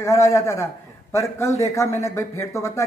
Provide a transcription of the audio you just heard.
घर आ जाता था। पर कल देखा मैंने, भाई फिर तो बता।